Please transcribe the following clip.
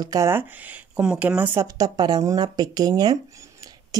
Como que más apta para una pequeña.